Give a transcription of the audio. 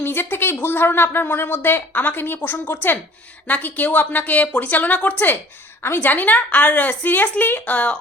নিজের থেকেই ভুল ধারণা আপনার মনের মধ্যে আমাকে নিয়ে পোষণ করছেন, নাকি কেউ আপনাকে পরিচালনা করছে, আমি জানি না। আর সিরিয়াসলি।